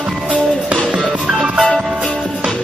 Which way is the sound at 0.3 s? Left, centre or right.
Right.